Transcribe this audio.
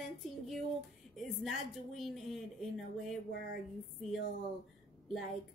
You is not doing it in a way where you feel like